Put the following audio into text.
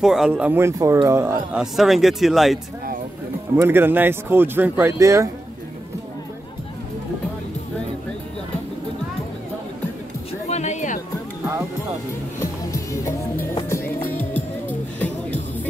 I'm waiting for a Serengeti Light. I'm going to get a nice cold drink right there.